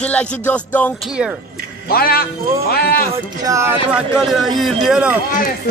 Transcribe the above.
She like she just don't care. Fire, fire. God, man, God, easy, you know.